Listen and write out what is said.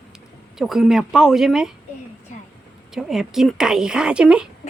เจ้าคือแมวเป้าใช่ไหม เออใช่ เจ้าแอบกินไก่ข้าใช่ไหม